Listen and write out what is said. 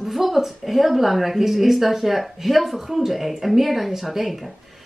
Bijvoorbeeld heel belangrijk is, is dat je heel veel groenten eet. En meer dan je zou denken.